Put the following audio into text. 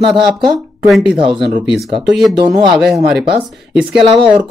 था आपका? 20,000 रुपीज का। तो ये दोनों आ गए हमारे पास। इसके अलावा और